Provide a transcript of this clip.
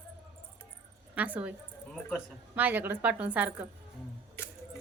असं होय. मग कसं? माझ्याकडेच पाठवून सारखं. हम्म.